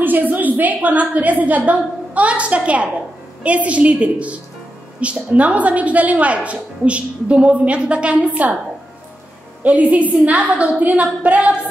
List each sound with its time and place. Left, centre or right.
0.0 s a woman's voice: right
9.6 s a woman's voice: right